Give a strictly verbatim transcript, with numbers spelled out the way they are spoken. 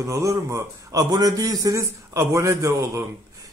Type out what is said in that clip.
Olur mu? Abone değilseniz abone de olun.